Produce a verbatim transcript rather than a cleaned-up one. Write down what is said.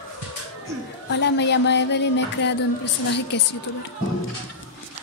Hola, me llamo Evelyn, he creado un personaje que es youtuber.